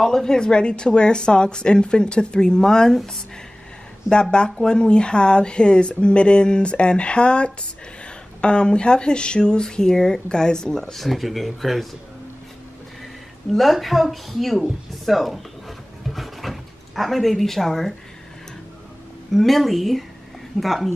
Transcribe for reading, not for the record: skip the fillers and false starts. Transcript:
All of his ready-to-wear socks, infant to 3 months. That back one, we have his mittens and hats. We have his shoes here. Guys, look. Sneaker getting crazy. Look how cute. So, at my baby shower, Millie got me